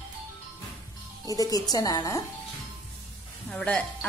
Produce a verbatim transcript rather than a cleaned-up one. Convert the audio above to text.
ഇത് കിച്ചണാണ്. അവിടെ.